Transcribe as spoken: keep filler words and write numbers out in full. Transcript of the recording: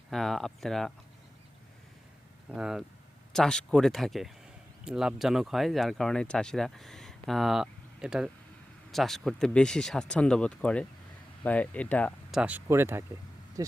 আপনারা চাষ করে থাকে, লাভজনক হয়, যার কারণে চাষিরা এটা চাষ করতে বেশি স্বাচ্ছন্দ্য বোধ করে বা এটা চাষ করে থাকে। যে।